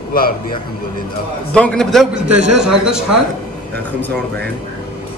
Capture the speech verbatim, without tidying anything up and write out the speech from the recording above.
الله ربي الحمد لله. Donc نبداو بالدجاج هكذا، شحال؟ خمسة وأربعين.